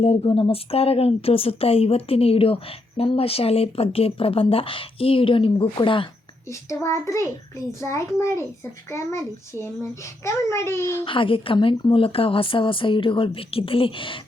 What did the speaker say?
ಎಲ್ಲರಿಗೂ ನಮಸ್ಕಾರಗಳನ್ನು ತಿಳಿಸುತ್ತಾ ಇವತ್ತಿನ ವಿಡಿಯೋ ನಮ್ಮ ಶಾಲೆ ಬಗ್ಗೆ ಪ್ರಬಂಧ. ಈ ವಿಡಿಯೋ ನಿಮಗೂ ಕೂಡ ಇಷ್ಟವಾದರೆ ಪ್ಲೀಸ್ ಲೈಕ್ ಮಾಡಿ, ಸಬ್ಸ್ಕ್ರೈಬ್ ಮಾಡಿ, ಶೇರ್ ಮಾಡಿ, ಕಮೆಂಟ್ ಮಾಡಿ. ಹಾಗೆ ಕಮೆಂಟ್ ಮೂಲಕ ಹೊಸ ಹೊಸ ವಿಡಿಯೋಗಳು ಬೇಕಿದ್ದಲ್ಲಿ.